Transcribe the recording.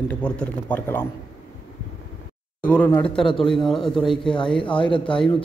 என்று பொறுத்திருந்து பார்க்கலாம். ஒரு நடுத்தர தொழில் துறைக்கு 1500.